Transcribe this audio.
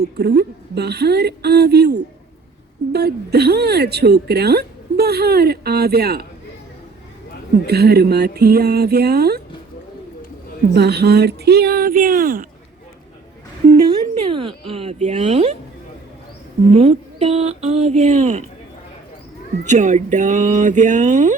છોકરું બહાર આવ્યું. બધા છોકરા બહાર આવ્યા. ઘરમાંથી આવ્યા, બહારથી આવ્યા, નાના આવ્યા, મોટા આવ્યા, જાડા આવ્યા.